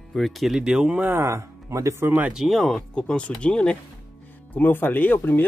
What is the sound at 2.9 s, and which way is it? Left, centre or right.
Speech, centre.